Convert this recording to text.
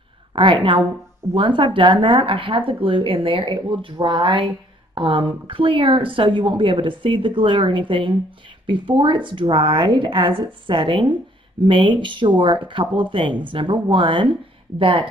All right, now once I've done that, I have the glue in there. It will dry clear, so you won't be able to see the glue or anything. Before it's dried, as it's setting, make sure a couple of things. Number one, that